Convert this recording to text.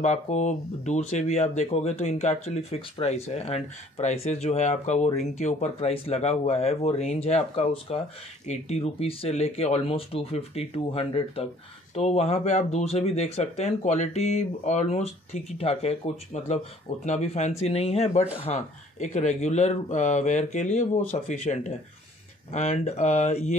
आपको दूर से भी आप देखोगे तो इनका actually fix price है एंड प्राइसेस जो है आपका वो रिंग के ऊपर प्राइस लगा हुआ है। वो रेंज है आपका उसका 80 रुपीज़ से लेके ऑलमोस्ट 250 200 तक। तो वहाँ पे आप दूर से भी देख सकते हैं। And quality almost ठीक ही ठाक है, कुछ मतलब उतना भी फैंसी नहीं है, बट हाँ एक रेगुलर वेयर के लिए वो सफिशिएंट है। एंड ये।